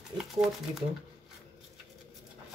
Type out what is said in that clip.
Ikut gitu.